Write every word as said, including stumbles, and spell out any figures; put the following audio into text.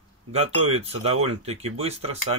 Готовится довольно-таки быстро, сами.